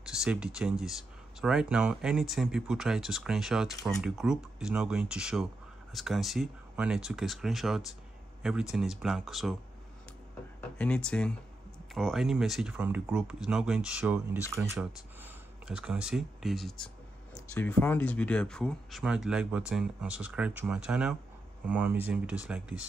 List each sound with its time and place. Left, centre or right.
0.0 s speech: centre
10.8 s speech: centre